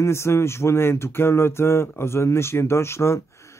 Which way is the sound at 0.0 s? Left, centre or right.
Left.